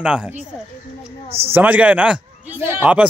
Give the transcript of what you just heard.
है। समझ गए ना? आपस।